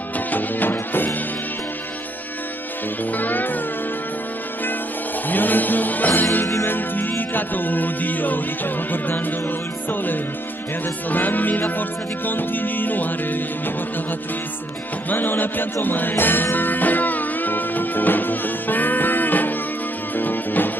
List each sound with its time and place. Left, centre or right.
0.3 s music: left
3.1 s music: left
5.3 s music: left
15.0 s music: left